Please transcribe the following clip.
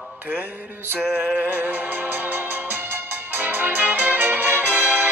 ってるぜ。